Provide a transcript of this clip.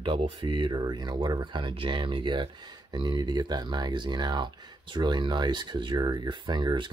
Double feed or, you know, whatever kind of jam you get and you need to get that magazine out. It's really nice because your fingers